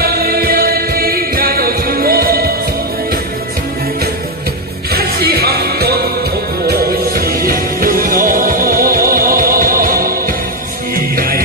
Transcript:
우연히 나눠주어 다시 한번 보고 싶구나.